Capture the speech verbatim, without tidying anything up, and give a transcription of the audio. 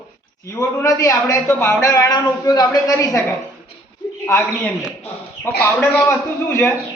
CO two નથી આપણે તો પાવડર વાળાનો ઉપયોગ આપણે કરી શકાય આગની અંદર. પણ પાવડરમાં વસ્તુ શું છે?